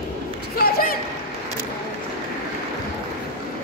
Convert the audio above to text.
Sergeant!